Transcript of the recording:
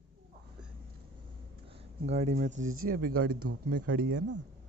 गाड़ी में तो जीजी अभी गाड़ी धूप में खड़ी है ना।